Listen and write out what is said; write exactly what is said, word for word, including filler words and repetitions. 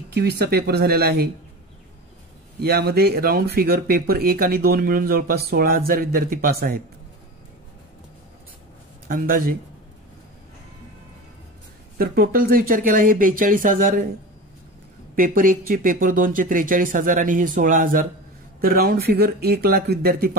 एकवीसचा paper झालेला आहे. यामध्ये round figure paper एक आणि दोन मिळून जवळपास सोळा हजार विद्यार्थी पास आहेत अंदाजे. तर टोटल जर विचार केला, हे बेचाळीस हजार पेपर एकचे, पेपर दोनचे त्रेचाळीस हजार आणि हे सोळा हजार, तर राऊंड फिगर एक लाख विद्यार्थी.